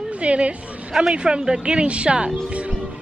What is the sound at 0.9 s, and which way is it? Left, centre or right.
Speech, centre.